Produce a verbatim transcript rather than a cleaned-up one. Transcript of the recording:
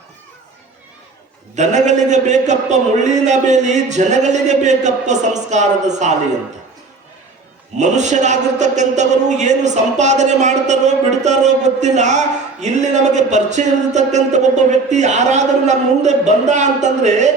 ದನಗಳಿಗೆ ಬೇಕಪ್ಪ ಮುಳ್ಳಿನ ಬೇಲಿ, ಜನಗಳಿಗೆ ಬೇಕಪ್ಪ ಸಂಸ್ಕಾರದ ಸಾಲಿ ಅಂತ. ಮನುಷ್ಯರಾಗಿರ್ತಕ್ಕಂಥವರು ಏನು ಸಂಪಾದನೆ ಮಾಡ್ತಾರೋ ಬಿಡ್ತಾರೋ ಗೊತ್ತಿಲ್ಲ. ಇಲ್ಲಿ ನಮಗೆ ಪರಿಚಯ ಇರತಕ್ಕಂಥ ಒಬ್ಬ ವ್ಯಕ್ತಿ ಯಾರಾದರೂ ನಮ್ಮ ಮುಂದೆ ಬಂದ ಅಂತಂದ್ರೆ.